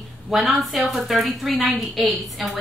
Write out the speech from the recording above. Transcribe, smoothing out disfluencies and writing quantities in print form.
Went on sale for $33.98 and